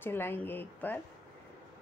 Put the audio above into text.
चलाएंगे एक बार।